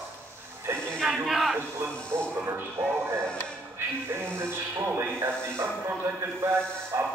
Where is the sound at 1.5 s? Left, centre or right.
Right.